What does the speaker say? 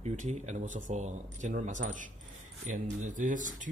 Beauty and also for general massage. And this is two.